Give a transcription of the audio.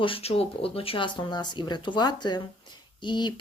Щоб одночасно нас і врятувати, і